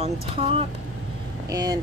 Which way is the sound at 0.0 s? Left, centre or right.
Right.